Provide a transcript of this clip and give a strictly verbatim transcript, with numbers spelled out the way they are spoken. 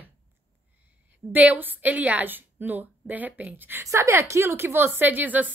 Deus, ele age no de repente. Sabe aquilo que você diz assim?